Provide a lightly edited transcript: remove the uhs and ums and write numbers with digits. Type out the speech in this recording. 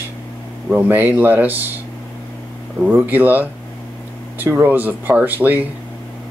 romaine lettuce, arugula, 2 rows of parsley,